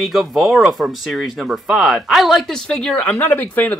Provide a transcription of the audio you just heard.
Guevara from series number 5. I like this figure. I'm not a big fan of